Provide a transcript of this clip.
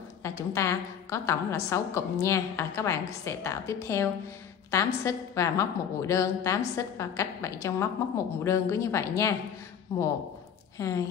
Là chúng ta có tổng là 6 cụm nha. Các bạn sẽ tạo tiếp theo 8 xích và móc một mũi đơn, 8 xích và cách 7 chân móc, móc một mũi đơn, cứ như vậy nha. 1 2.